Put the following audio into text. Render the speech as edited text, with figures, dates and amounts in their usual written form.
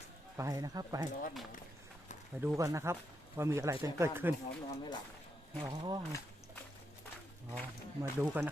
ไปนะครับไปดูกันนะครับ ว่ามีอะไรกันเกิดขึ้น นอนไม่หลับ อ๋อ มาดูกันนะ